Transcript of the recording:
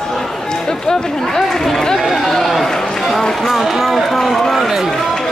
Upp över henne, över henne, över henne. Mount, mount, mount, mount, mount.